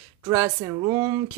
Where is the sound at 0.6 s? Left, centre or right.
Right.